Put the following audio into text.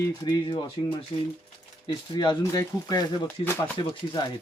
Fridge, washing machine, इस्त्री, अजून काही खूप काही असे बक्षिसे, 500 बक्षिसं आहेत.